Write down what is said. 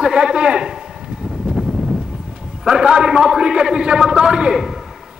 कहते हैं, सरकारी नौकरी के पीछे मत दौड़िए।